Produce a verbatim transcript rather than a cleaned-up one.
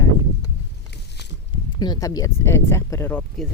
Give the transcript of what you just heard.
Ну, там є цех переробки.